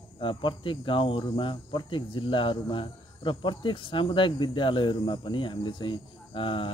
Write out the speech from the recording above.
प्रत्येक गाउँहरूमा, प्रत्येक जिल्लाहरूमा र प्रत्येक सामुदायिक विद्यालयहरूमा पनि हामीले चाहिँ।